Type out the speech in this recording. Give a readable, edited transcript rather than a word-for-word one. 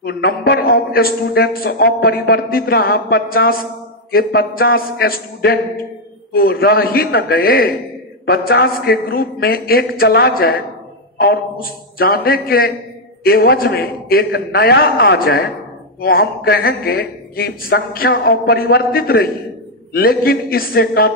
तो number of students अपरिवर्तित रहा, 50 के 50 स्टूडेंट तो रह ही न गए। 50 के ग्रुप में एक चला जाए और उस जाने के एवज में एक नया आ जाए तो हम कहेंगे कि संख्या अपरिवर्तित रही, लेकिन इससे का।